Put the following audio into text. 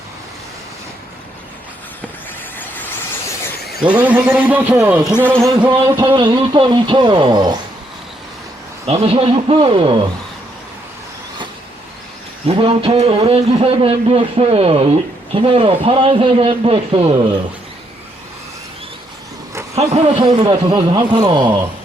여전히 선두는 이병철, 김현우 선수와의 차이는 1.2초. 남은 시간 6분. 이병철 오렌지색 MBX, 김현우 파란색 MBX. 한 코너 차이입니다. 두 선수 한 코너.